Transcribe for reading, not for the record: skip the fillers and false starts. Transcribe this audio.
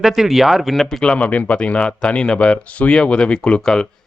திட்டத்தில் யார் விண்ணப்பிக்கலாம் அப்படின்னு பார்த்தீங்கன்னா, தனிநபர், சுய உதவிக்குழுக்கள்,